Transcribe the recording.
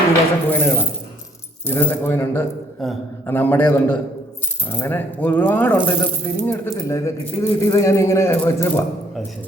വിദേശ കോയിനുകളാണ്. വിദേശ കോയിനുണ്ട്, നമ്മുടേതുണ്ട്, അങ്ങനെ ഒരുപാടുണ്ട്. ഇത് തിരിഞ്ഞെടുത്തിട്ടില്ല. ഇത് കിട്ടിയത് ഞാൻ ഇങ്ങനെ വെച്ചേക്കുവാ. അത് ശരി.